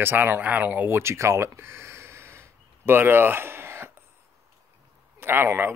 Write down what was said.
I don't know what you call it, but I don't know.